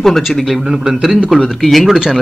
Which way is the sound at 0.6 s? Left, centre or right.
Centre.